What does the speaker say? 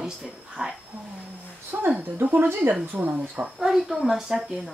してる。はい。そうなんです。どこの神社でもそうなんですか？割と末社っていうの。